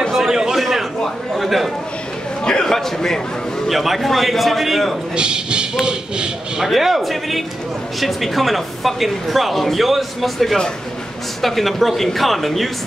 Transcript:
Senor, hold it down. Hold it down. Cut your man, bro. Yo, my creativity, shit's becoming a fucking problem. Yours must have got stuck in the broken condom. You